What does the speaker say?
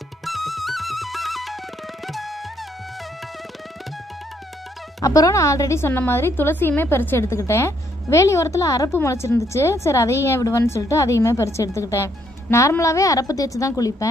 அப்புறம் நான் ஆல்ரெடி சொன்ன மாதிரி துளசியுமே பறித்து எடுத்துக்கிட்டேன். வேலி ஓரத்தில் அரப்பு முளைச்சிருந்துச்சு. சரி அதையும் ஏன் விடுவேன்னு சொல்லிட்டு அதையுமே பறித்து எடுத்துக்கிட்டேன். நார்மலாகவே அரப்பு தேய்ச்சி தான் குளிப்பேன்.